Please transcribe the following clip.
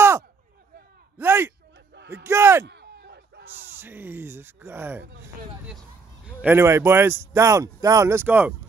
Late! Again! Jesus Christ. Anyway, boys, down, down, let's go.